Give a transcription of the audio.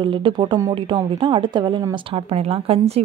Lid போட்டு மூடிட்டோம் அப்படின்னா அடுத்த வேலையை நம்ம ஸ்டார்ட் பண்ணிடலாம். கஞ்சி.